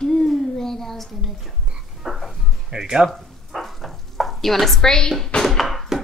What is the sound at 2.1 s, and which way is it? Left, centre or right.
Music, centre.